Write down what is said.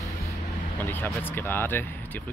Und ich habe jetzt gerade die